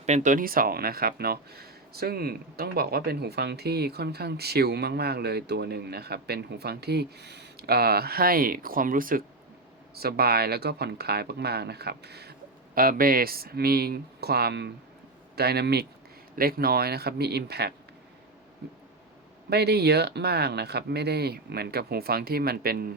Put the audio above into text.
เป็นตัวที่ 2 นะครับเนาะ ซึ่งต้องบอกว่าเป็นหูฟังที่ค่อนข้างชิลมาก ๆ เลยตัวหนึ่งนะครับ เป็นหูฟังที่ให้ความรู้สึกสบายแล้วก็ผ่อนคลายมาก ๆ นะครับเบสมีความ dynamic เล็กน้อยนะครับ มี Impact ไม่ได้เยอะมากนะครับ ไม่ได้เหมือนกับหูฟังที่มันเป็น